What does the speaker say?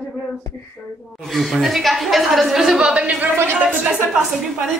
A říká, já se teda zprzovala, tak mě budu chodit, tak Přinesem pásovky, pane.